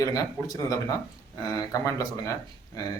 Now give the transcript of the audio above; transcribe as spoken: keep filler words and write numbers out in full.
கேளுங்க. பிடிச்சிருந்தது அப்படின்னா கமெண்ட்டில் சொல்லுங்கள்.